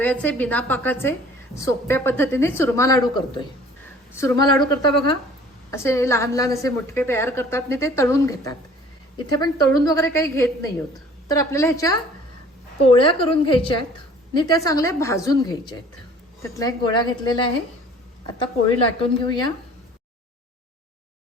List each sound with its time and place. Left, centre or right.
0.0 s a woman's voice: centre
19.0 s a woman's voice: centre